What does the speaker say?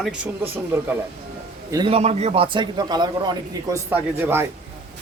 অনেক সুন্দর সুন্দর কালার। এগুলো কিন্তু আমার গিয়ে বাছাই কিন্তু কালার করা অনেক রিকোয়েস্ট থাকে যে ভাই।